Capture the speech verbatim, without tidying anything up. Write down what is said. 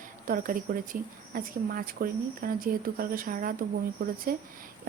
তরকারি করেছি। আজকে মাছ করিনি, কারণ যেহেতু কালকে সারা রাত ও বমি করেছে।